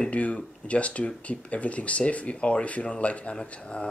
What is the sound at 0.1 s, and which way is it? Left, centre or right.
Speech, left.